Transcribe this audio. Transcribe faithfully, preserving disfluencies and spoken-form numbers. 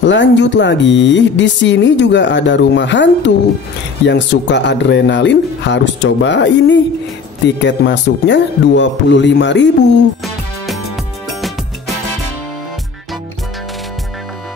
Lanjut lagi, di sini juga ada rumah hantu. Yang suka adrenalin harus coba ini. Tiket masuknya dua puluh lima ribu.